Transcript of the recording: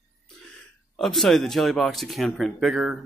Upside the JellyBox, it can print bigger.